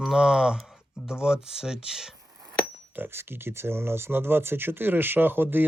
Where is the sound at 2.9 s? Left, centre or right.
Right.